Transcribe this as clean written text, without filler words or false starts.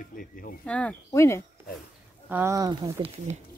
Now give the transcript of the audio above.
فليفلي هم. وينه؟ هذا الفليفل.